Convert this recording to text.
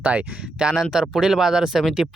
आहे. त्यानंतर पुढील बाजार समिती.